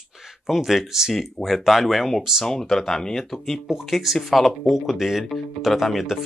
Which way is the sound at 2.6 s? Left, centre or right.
Centre.